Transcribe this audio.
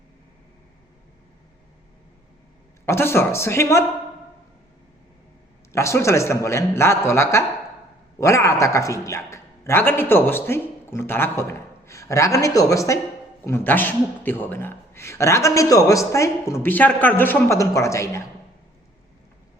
অথচ সহিমত রাসূল সাল্লাল্লাহু আলাইহি ওয়াসাল্লাম বলেন, লা তলাকা ওয়ালা আতাকা ফি ইগলাক, রাগান্বিত অবস্থায় কোনো তালাক হবে না, রাগান্বিত অবস্থায় কোনো দাসমুক্তি হবে না, রাগান্বিত অবস্থায় কোনো বিচার কার্য সম্পাদন করা যায় না।